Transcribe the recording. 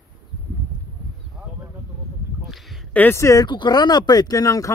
Էսի երկու կռան ա պետք, էն անգամ։